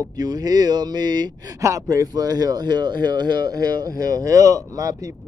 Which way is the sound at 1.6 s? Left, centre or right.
Right.